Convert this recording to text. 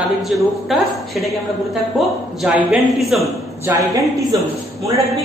তাদের যে রোগটা সেটাকে আমরা বলে থাকবো জাইগ্যান্টিজম। জাইগ্যান্টিজম মনে রাখবে।